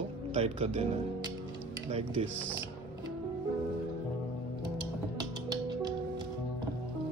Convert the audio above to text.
Tight कर देना है, लाइक this.